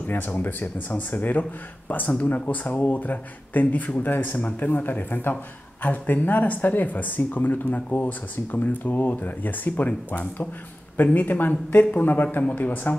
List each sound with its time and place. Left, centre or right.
0.0 s a man's voice: left
4.6 s a man's voice: left